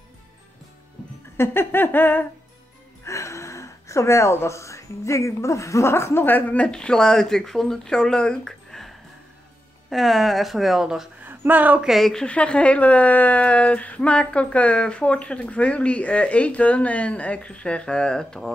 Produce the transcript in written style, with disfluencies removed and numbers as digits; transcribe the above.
Geweldig. Ik denk, ik wacht nog even met sluiten. Ik vond het zo leuk. Geweldig. Maar oké, ik zou zeggen, hele smakelijke voortzetting voor jullie eten. En ik zou zeggen, tot.